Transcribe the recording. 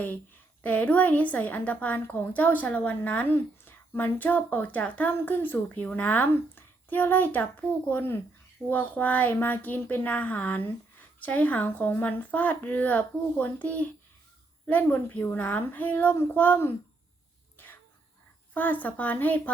แต่ด้วยนิสัยอันธพาลของเจ้าชาละวันนั้น มันชอบออกจากถ้ำขึ้นสู่ผิวน้ำ เที่ยวไล่จับผู้คนวัวควายมากินเป็นอาหาร ใช้หางของมันฟาดเรือผู้คนที่ เล่นบนผิวน้ำให้ล่มคว่ำ ฟาดสะพานให้